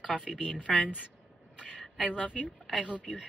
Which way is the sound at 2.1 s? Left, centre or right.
Left.